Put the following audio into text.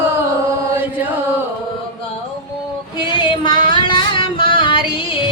જો. ગૌમુખી માળા મારી.